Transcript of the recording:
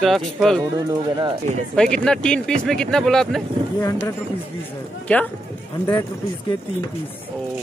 द्राक्ष फल। करोड़ों लोग है ना। भाई कितना 3 पीस में कितना बोला आपने? ये 100 रुपीज पीस है। क्या? 100 रुपीज के 3 पीस। ओ।